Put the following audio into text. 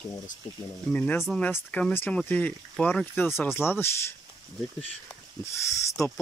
Ќе му разпукне на Ми не знам, јас така мислам оти поарно ќе ти да се разладаш. Викаш? 100%.